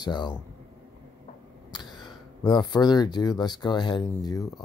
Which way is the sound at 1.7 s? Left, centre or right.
Centre.